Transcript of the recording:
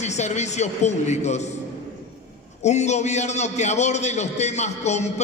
Y servicios públicos. Un gobierno que aborde los temas con